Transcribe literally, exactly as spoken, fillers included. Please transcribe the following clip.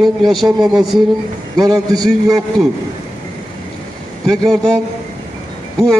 Yaşanmamasının garantisi yoktur. Tekrardan bu